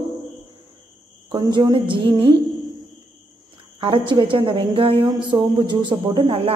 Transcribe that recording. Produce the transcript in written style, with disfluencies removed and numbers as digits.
கொஞ்சோண்டு ஜீனி, அரைச்சி வச்ச அந்த வெங்காயம் சோம்பு ஜூஸை போட்டு நல்லா